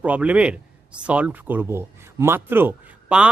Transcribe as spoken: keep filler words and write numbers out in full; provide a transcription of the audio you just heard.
প্রবলেমের সলভ করব মাত্র।